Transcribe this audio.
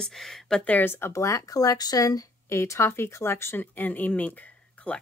But there's a black collection, a toffee collection, and a mink collection.